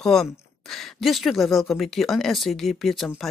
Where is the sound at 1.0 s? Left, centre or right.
Centre.